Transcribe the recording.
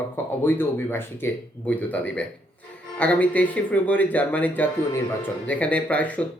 লক্ষ অবৈধ অভিবাসীকে বৈধতা দিবে। আগামী 23শে ফেব্রুয়ারি জার্মানির জাতীয় নির্বাচন, যেখানে প্রায়